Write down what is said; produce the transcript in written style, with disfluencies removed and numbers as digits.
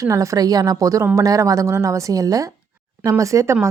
நல்லா ஃப்ரை ஆனால் போதும், ரொம்ப நேரம் வதங்கணும்னு அவசியம் இல்லை. நம்ம சேர்த்த